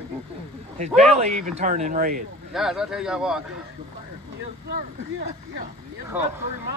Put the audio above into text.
His belly even turning red. Guys, I tell y'all what. Yes, sir. Yeah. Oh.